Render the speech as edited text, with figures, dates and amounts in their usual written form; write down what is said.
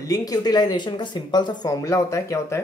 Link utilisation का simple सा formula होता है, क्या होता है?